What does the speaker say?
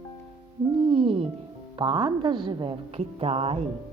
Ні, панда живе в Китаї.